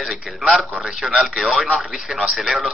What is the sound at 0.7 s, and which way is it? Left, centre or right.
Speech, centre.